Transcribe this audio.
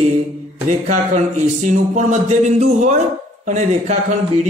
રેખાખંડ AC નું પણ મધ્યબિંદુ હોય અને રેખાખંડ બીડી.